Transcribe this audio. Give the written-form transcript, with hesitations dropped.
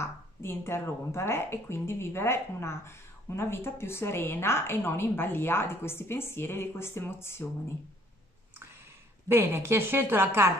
Di interrompere e quindi vivere una vita più serena e non in balia di questi pensieri e di queste emozioni. Bene, chi ha scelto la carta